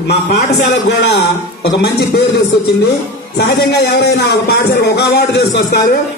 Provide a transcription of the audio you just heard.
మా పాఠశాలకు కూడా ఒక మంచి పేరు తీసుకొచ్చింది. సహజంగా ఎవరైనా ఒక పాఠశాలకు ఒక అవార్డు తీసుకొస్తారు.